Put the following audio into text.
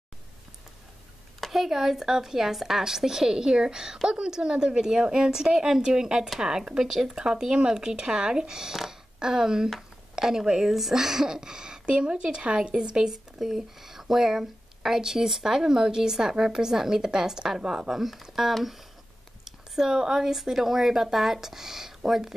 Hey guys, LPS Ashley Kate here. Welcome to another video, and today I'm doing a tag, which is called the emoji tag. Anyways, the emoji tag is basically where I choose 5 emojis that represent me the best out of all of them. So obviously don't worry about that or